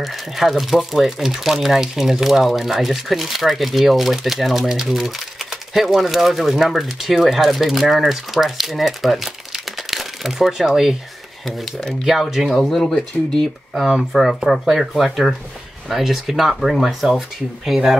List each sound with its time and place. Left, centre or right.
0.0 s speech: centre
12.0 s speech: centre
12.5 s speech: centre
13.8 s speech: centre